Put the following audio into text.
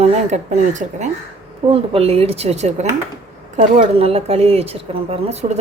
வெங்காயம் கட் பண்ணி வச்சுருக்கிறேன். பூண்டு பல் இடித்து வச்சுருக்கிறேன். கருவாடு நல்லா கழுவி வச்சுருக்கிறேன் பாருங்கள். சுடு.